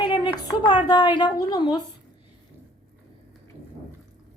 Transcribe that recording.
Milimlik su bardağıyla unumuz.